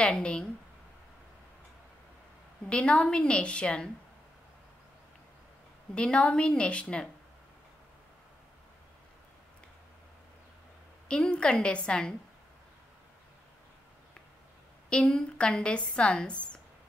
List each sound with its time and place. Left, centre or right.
0.0 s a woman's voice: centre
2.6 s speech: centre
5.9 s speech: centre
11.1 s speech: centre
14.9 s speech: centre